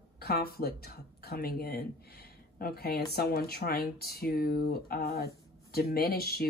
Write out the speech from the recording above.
Conflict coming in. Okay, and someone trying to diminish you.